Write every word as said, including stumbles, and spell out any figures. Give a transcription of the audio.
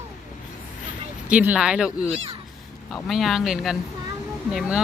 กินหลายแล้วอืด ออกมาย่างเล่นกัน ในเมื่อ